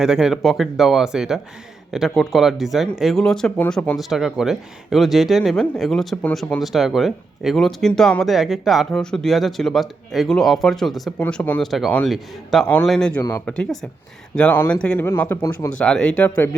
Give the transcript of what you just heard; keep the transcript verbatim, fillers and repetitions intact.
এই দেখেন, এটা পকেট দেওয়া আছে, এটা এটা কোট কলার ডিজাইন। এগুলো হচ্ছে পনেরোশো পঞ্চাশ টাকা করে। এগুলো যেইটাই নেবেন, এগুলো হচ্ছে পনেরোশো পঞ্চাশ টাকা করে। এগুলো কিন্তু আমাদের এক একটা আঠারোশো দুই হাজার ছিল, বাট এগুলো অফার চলতেছে পনেরোশো পঞ্চাশ টাকা অনলি। তা অনলাইনের জন্য আপনার, ঠিক আছে? যারা অনলাইন থেকে নেবেন মাত্র পনেরোশো পঞ্চাশ। আর এইটার ফেব্রিক।